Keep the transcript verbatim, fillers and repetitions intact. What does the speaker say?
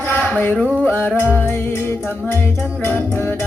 ไม่รู้อะไร ทำให้ฉันรักเธอได้